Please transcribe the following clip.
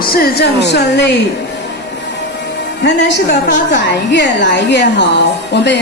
市政顺利，台南市的发展越来越好。我们。